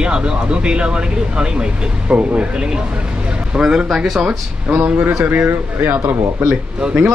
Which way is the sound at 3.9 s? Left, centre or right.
Centre.